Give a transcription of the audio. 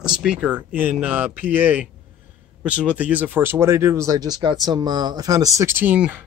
speaker in PA, which is what they use it for. So what I did was I just got some, I found a 16